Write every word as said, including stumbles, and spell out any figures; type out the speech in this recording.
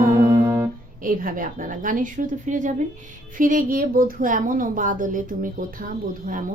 এইভাবে আপনারা গানের শুরুতে ফিরে যাবেন। ফিরে গিয়ে বধূ এমন ও বাদলে তুমি কোথা, বধূ এমন।